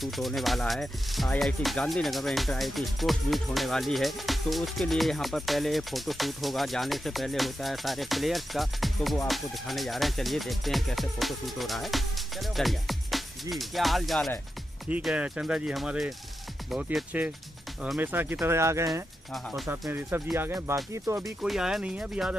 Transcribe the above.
Shoot होने वाला है। आईआईटी गांधीनगर में inter IIT sports meet होने वाली है, तो उसके लिए यहाँ पर पहले फ़ोटो शूट होगा, जाने से पहले होता है सारे प्लेयर्स का, तो वो आपको दिखाने जा रहे हैं। चलिए देखते हैं कैसे फ़ोटो शूट हो रहा है। चलिए जी, क्या हाल चाल है? ठीक है चंदा जी, हमारे बहुत ही अच्छे हमेशा की तरह आ गए हैं। हाँ। और साथ में ऋषभ जी आ गए हैं। बाकी तो अभी कोई आया नहीं है, अभी आ।